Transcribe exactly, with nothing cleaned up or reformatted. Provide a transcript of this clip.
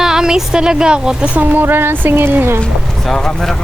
Na-amaze talaga ako. Tapos ang mura ng singil niya. Sa camera.